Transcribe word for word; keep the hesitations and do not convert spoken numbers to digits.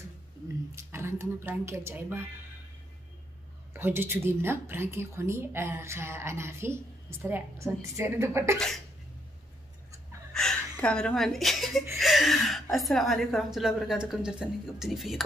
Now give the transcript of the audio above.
Arraan tana prankii ajaa'ibaa hojjechuu deemna. Prankiin kuni anaa fi mistariyaa osoo itti seeni dubbadha. Kaameramaan. Assalaamu alaikum warahmatullahi wabarakatuh. Akkam jirtan? Qabdanii fayya.